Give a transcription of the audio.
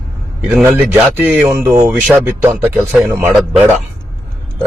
ಇದನ್ನಲ್ಲಿ ಜಾತಿ ಒಂದು ವಿಷ ಬಿತ್ತು ಅಂತ ಕೆಲಸ ಏನು ಮಾಡೋದು ಬೇಡ.